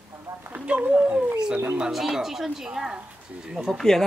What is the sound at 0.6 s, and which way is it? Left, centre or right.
Speech, right.